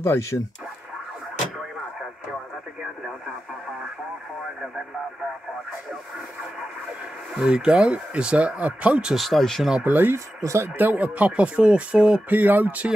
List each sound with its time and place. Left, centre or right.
0.3 s speech: left
7.3 s speech: centre
9.1 s speech: centre
9.8 s speech: right
10.1 s speech: right
10.8 s speech: right